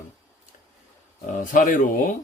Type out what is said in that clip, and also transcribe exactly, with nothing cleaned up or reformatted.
어, 사례로.